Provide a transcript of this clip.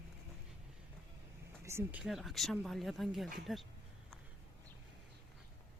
Bizimkiler akşam balyadan geldiler.